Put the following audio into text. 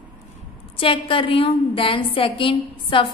Check कर रही हूँ। Then second.